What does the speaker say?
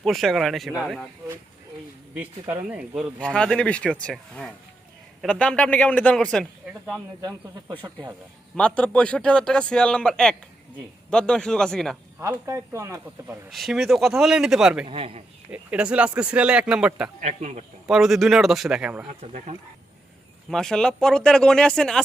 পরিষ্কার করা হয়নি সেভাবে। না, ওই বৃষ্টির কারণে গরু ধোয়া। সারাদিনই বৃষ্টি হচ্ছে। হ্যাঁ। এটার দামটা আপনি কেমন নির্ধারণ করছেন? এটার দাম নির্ধারণ করছে 65,000। মাত্র 65,000 টাকা, সিরিয়াল নাম্বার 1। জি। দরদামের সুযোগ আছে কিনা? হালকা একটু অনার করতে পারবে। সীমিত কথা বলে নিতে পারবে। হ্যাঁ। এটা ছিল আজকে সিরিয়ালে 1 নাম্বারটা। 1 নম্বরটা। পরবর্তী 2 নম্বর দর্শক দেখাই আমরা। আচ্ছা, দেখেন। মাশাআল্লাহ, পরবর্তী গনে আসছেন।